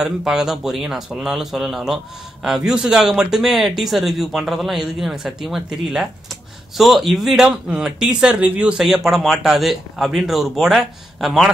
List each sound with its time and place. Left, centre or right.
0.0 s speech: centre
8.8 s speech: centre